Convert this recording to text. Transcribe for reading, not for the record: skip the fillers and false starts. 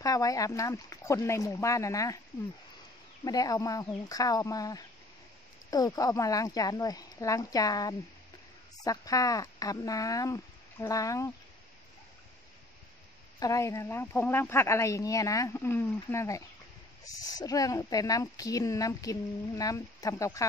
ผ้าไว้อาบน้ำคนในหมู่บ้านนะ ไม่ได้เอามาหุงข้าวเอามา ก็เอามาล้างจานด้วย ล้างจาน ซักผ้า อาบน้ำ ล้าง อะไรนะ ล้างพงล้างผักอะไรอย่างเงี้ยนะ นั่นแหละ เรื่องแต่น้ำกิน น้ำทำกับข้าว